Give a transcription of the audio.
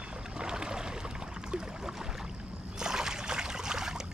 (no speech)